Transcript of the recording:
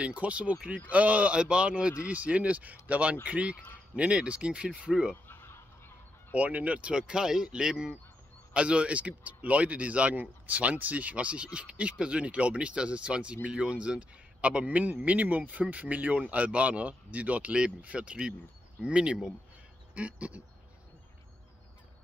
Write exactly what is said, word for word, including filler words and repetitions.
Den Kosovo-Krieg, äh, Albaner, dies, jenes, da war ein Krieg. Nee, nee, das ging viel früher. Und in der Türkei leben, also es gibt Leute, die sagen zwanzig, was ich, ich, ich persönlich glaube nicht, dass es zwanzig Millionen sind, aber min, Minimum fünf Millionen Albaner, die dort leben, vertrieben. Minimum.